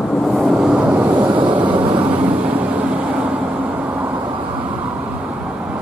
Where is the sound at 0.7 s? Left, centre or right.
Right.